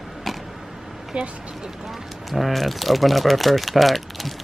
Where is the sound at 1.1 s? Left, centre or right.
Right.